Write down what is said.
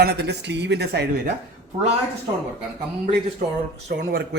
അതിന്റെ സ്ലീവിന്റെ സൈഡ് വരിക. ഫുള്ളായിട്ട് സ്റ്റോൺ വർക്കാണ്. Complete stone work.